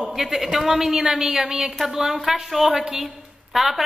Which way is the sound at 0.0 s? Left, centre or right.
Centre.